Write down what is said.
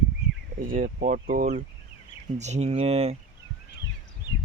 এই যে পটল, ঝিঙে।